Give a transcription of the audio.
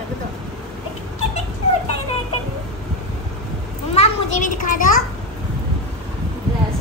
मम्मा मुझे भी दिखा दो।